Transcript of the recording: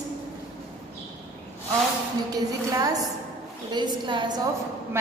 Of UKG class. Today's class of.